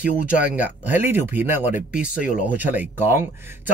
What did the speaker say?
囂張㗎。喺呢條片呢，我哋必須要攞佢出嚟講。就。